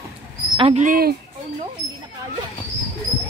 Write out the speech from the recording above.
Adli. Oh no, hindi na kaya.